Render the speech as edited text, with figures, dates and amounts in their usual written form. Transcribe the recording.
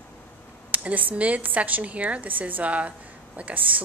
In this mid section here, this is like a